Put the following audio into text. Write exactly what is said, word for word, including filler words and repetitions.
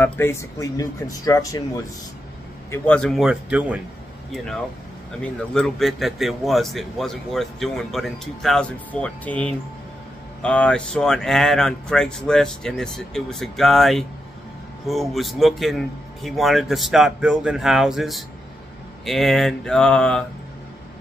Basically, new construction was, it wasn't worth doing, you know. I mean, the little bit that there was, it wasn't worth doing. But in two thousand fourteen, uh, I saw an ad on Craigslist, and this, it was a guy who was looking, he wanted to start building houses, and uh,